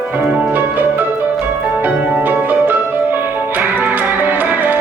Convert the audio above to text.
(no speech)